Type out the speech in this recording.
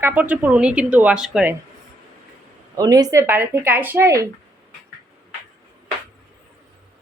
কাপড় চোপড় উনি কিন্তু ওয়াশ করে। উনি হচ্ছে বাইরে থেকে আইসাই।